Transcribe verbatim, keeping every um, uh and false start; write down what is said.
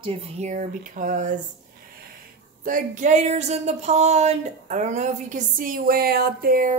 Here because the gator's in the pond. I don't know if you can see way out there.